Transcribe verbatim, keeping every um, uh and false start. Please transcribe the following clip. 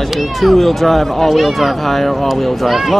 Two-wheel drive, all-wheel drive high, or all-wheel drive low.